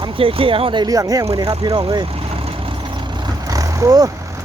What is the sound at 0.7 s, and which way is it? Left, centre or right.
Speech, right.